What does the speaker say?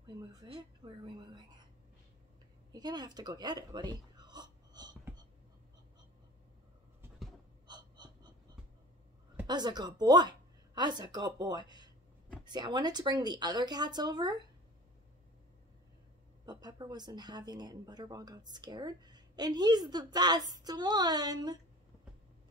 We move it? Where are we moving it? You're gonna have to go get it, buddy. That's a good boy. That's a good boy. See, I wanted to bring the other cats over, but Pepper wasn't having it and Butterball got scared. And he's the best one.